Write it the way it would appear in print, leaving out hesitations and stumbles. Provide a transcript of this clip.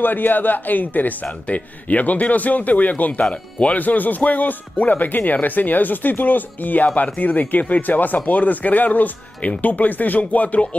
Variada e interesante. Y a continuación te voy a contar cuáles son esos juegos, una pequeña reseña de esos títulos y a partir de qué fecha vas a poder descargarlos en tu PlayStation 4 o